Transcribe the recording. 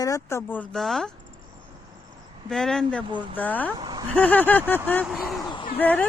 Berat da burada. Beren de burada. Beren.